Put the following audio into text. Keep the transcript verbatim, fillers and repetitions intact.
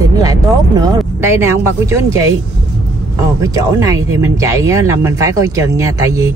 Thì nó lại tốt nữa. Đây nè ông bà cô chú anh chị. Ồ, cái chỗ này thì mình chạy là mình phải coi chừng nha, tại vì.